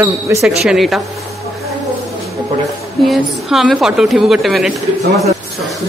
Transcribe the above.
Section ଏଇଟା। Yes, ହଁ, ଆମେ ଫଟୋ ଉଠେଇବୁ, ଗୋଟେ ମିନିଟ୍।